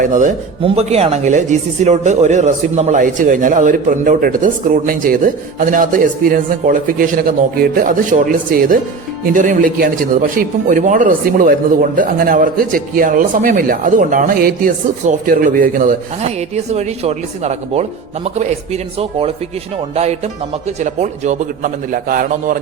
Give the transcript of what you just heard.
പറയുന്നത്, മുമ്പൊക്കെ ആണെങ്കിൽ ജിസിസിയിലോട്ട് ഒരു റെസ്യൂം നമ്മൾ അയച്ചു കഴിഞ്ഞാൽ അതൊരു പ്രിന്റ് ഔട്ട് എടുത്ത് സ്ക്രൂട്ടനൈ ചെയ്ത് അതിനകത്ത് എക്സ്പീരിയൻസും ക്വാളിഫിക്കേഷനൊക്കെ നോക്കിയിട്ട് അത് ഷോർട്ട് ലിസ്റ്റ് ചെയ്ത് ഇന്റർവ്യൂ വിളിക്കുകയാണ് ചെയ്യുന്നത്. പക്ഷേ ഇപ്പം ഒരുപാട് റെസ്യൂമുകൾ വരുന്നത് കൊണ്ട് അങ്ങനെ അവർക്ക് ചെക്ക് ചെയ്യാനുള്ള സമയമില്ല. അതുകൊണ്ടാണ് എടിഎസ് സോഫ്റ്റ്വെയറുകൾ ഉപയോഗിക്കുന്നത്. അങ്ങനെ എടിഎസ് വഴി ഷോർട്ട് ലിസ്റ്റ് നടക്കുമ്പോൾ നമുക്ക് എക്സ്പീരിയൻസോ ക്വാളിഫിക്കേഷനോ ഉണ്ടായിട്ടും നമുക്ക് ചിലപ്പോൾ ജോബ് കിട്ടണമെന്നില്ല. കാരണം എന്ന് പറഞ്ഞാൽ